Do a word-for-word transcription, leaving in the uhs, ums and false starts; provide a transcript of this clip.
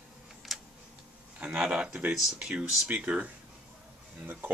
And that activates the Q speaker in the corner.